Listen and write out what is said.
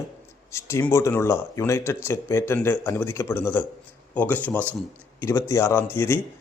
Steam ബോട്ടിനുള്ള United state patent അനുവദിക്കപ്പെടുന്നത് August മാസം 26-ാം തീയതി.